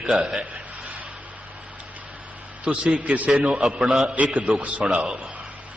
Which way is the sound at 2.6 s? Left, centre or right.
Right.